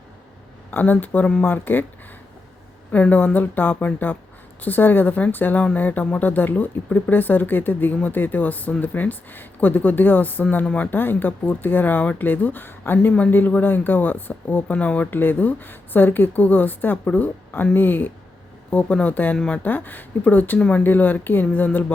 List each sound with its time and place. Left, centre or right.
0.7 s speech: left
2.9 s speech: left